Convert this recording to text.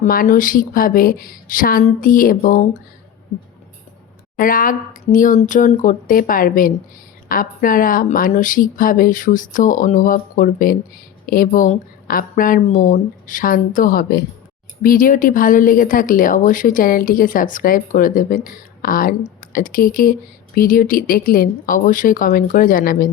মানসিকভাবে শান্তি এবং রাগ নিয়ন্ত্রণ করতে পারবেন। আপনারা মানসিকভাবে সুস্থ অনুভব করবেন এবং আপনার মন শান্ত হবে। ভিডিওটি ভালো লেগে থাকলে অবশ্যই চ্যানেলটিকে সাবস্ক্রাইব করে দেবেন। আর কে কে ভিডিওটি দেখলেন অবশ্যই কমেন্ট করে জানাবেন।